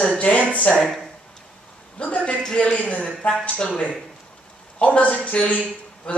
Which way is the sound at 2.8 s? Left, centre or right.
Left.